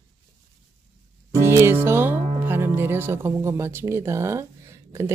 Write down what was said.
D에서 반음 내려서 거문고 맞춥니다. 근데